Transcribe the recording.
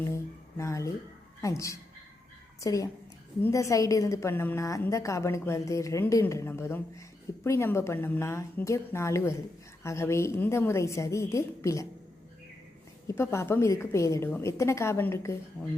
4, 5. சரியா? இந்த சைடு இருந்து பண்ணோம்னா இந்த கார்பனுக்கு வருது 2ன்ற நம்பரும், இப்படி நம்ம பண்ணோம்னா இங்கே 4 வருது. ஆகவே இந்த முறை சரி, இது பிழை. இப்போ பார்ப்போம், இதுக்கு பேரிடுவோம். எத்தனை கார்பன் இருக்குது? 1.